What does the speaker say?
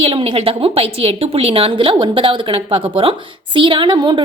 இயலும் நிகழ்தகவும் பயிற்சி 8.4 ஒன்பதாவது கணக்கு பார்க்க போகிறோம். சீரான மூன்று